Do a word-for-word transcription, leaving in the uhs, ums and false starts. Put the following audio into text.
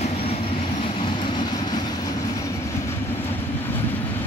(no speech)